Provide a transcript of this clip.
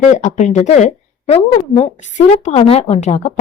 அப்படின்றது ரொம்ப ரொம்ப சிறப்பான ஒன்றாக.